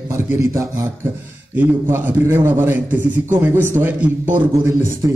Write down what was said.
Margherita Hack. E io qua aprirei una parentesi, siccome questo è il Borgo delle Stelle,